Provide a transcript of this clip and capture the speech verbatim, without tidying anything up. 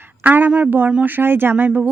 আর আমার বরমশাই, জামাইবাবু।